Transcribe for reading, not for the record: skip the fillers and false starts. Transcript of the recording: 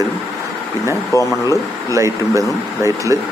വരും. പിന്നെ കോമണിൽ ലൈറ്റും വരും. ലൈറ്റിൽ.